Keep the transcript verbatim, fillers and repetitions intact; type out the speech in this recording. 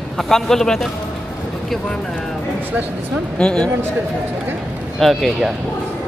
Hakam ko, brother. Okay, one uh, one slash this one, Mm-mm. then one slash, okay? Okay, yeah.